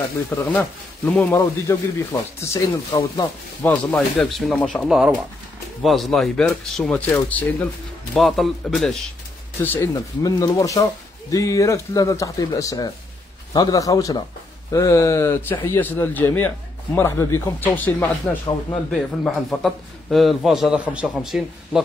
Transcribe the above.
اللي فرغناه. المهم راهو déjà قريب يخلص. 90,000 خاوتنا، vase الله يبارك، بسم الله ما شاء الله روعه. vase الله يبارك، السومه تاعو 90,000 باطل بلاش، 90,000 من الورشة direct لهنا تحطيم الأسعار هكذا خاوتنا. تحياتنا للجميع، مرحبا بكم. التوصيل ما عندناش خاوتنا، البيع في المحل فقط. ال vase هذا 55.